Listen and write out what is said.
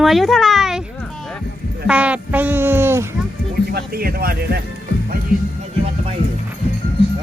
อายุเท่าไหร่8 ปี วัดเตี้ยตัวเดียวนะไปที่วัดทำไม